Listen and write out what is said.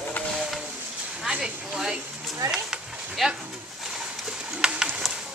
Hi, big boy. Ready? Yep.